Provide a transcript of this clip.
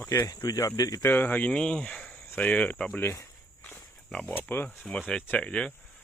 Okey, tu je update kita hari ni. Saya tak boleh nak buat apa, semua saya check je.